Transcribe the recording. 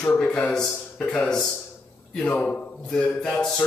Because you know, that.